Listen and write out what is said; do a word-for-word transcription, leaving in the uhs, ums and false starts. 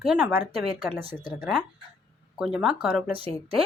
நான் வறுத்த வேர்க்கடலை சேர்த்துருக்குறேன். கொஞ்சமாக கருவேப்பிலை சேர்த்து.